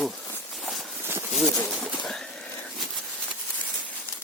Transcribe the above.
Вирвав.